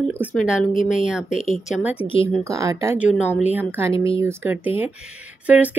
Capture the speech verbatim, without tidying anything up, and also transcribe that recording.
उसमें डालूंगी मैं यहाँ पे एक चम्मच गेहूं का आटा, जो नॉर्मली हम खाने में यूज़ करते हैं। फिर उसके।